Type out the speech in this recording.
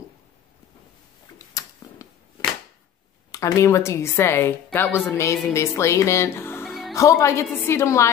I mean, what do you say? That was amazing. They slayed in. Hope I get to see them live.